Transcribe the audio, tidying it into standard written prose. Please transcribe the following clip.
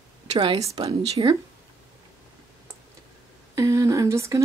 Dry sponge here. And I'm just going